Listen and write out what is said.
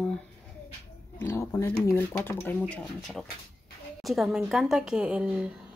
Voy a poner el nivel 4 porque hay mucha, mucha ropa. Chicas, me encanta que el